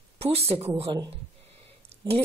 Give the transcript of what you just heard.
Pustekuchen. Die